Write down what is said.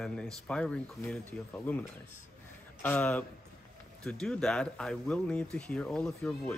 An inspiring community of alumni. To do that, I will need to hear all of your voices.